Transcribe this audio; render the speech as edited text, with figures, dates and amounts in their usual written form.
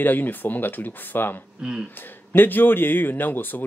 Uniform nga tuli ku faamu. Ne gy'oli eyo yonna ng'osobola.